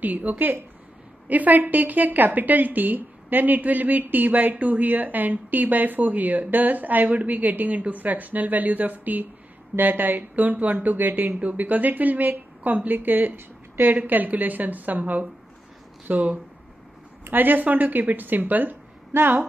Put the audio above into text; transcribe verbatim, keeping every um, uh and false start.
T. Okay, if I take here capital T, then it will be t by two here and t by four here. Thus I would be getting into fractional values of t that I don't want to get into because it will make complicated calculations somehow. So I just want to keep it simple. Now